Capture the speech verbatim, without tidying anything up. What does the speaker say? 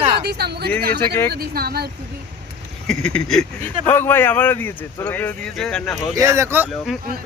দিয়ে দিয়েছে কেক। হোক ভাই, আমারও দিয়েছে, তোরও দিয়েছে। এ দেখো।